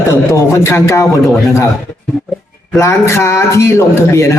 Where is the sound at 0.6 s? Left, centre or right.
Left.